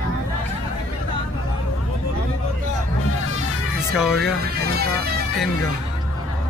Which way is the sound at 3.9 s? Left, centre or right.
Centre.